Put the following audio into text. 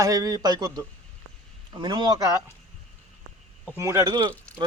Heavy పైకొద్దు, minimum ఒక 3 అడుగులు.